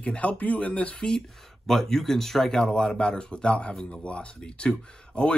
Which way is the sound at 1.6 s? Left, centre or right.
Centre.